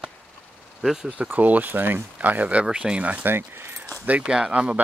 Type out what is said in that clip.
This is the coolest thing I have ever seen, I think. They've got, I'm about